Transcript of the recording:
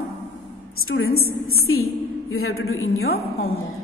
Students, see, you have to do in your homework.